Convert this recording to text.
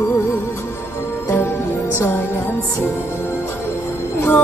突然在眼前。